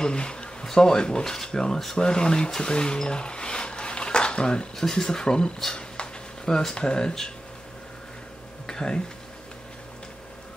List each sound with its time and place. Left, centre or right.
0.0 s a sound: left
0.7 s speech: centre
4.7 s speech: centre
5.8 s a sound: left
6.7 s speech: centre
8.6 s speech: centre